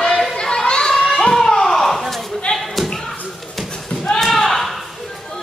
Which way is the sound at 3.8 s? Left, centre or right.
Centre.